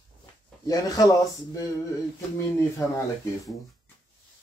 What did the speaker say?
يعني خلاص كل مين يفهم على كيفه.